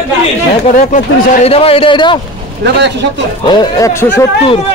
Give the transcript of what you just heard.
1,30,000। আর এটা ভাই, এটা 170।